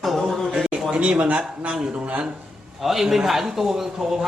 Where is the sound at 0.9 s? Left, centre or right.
Right.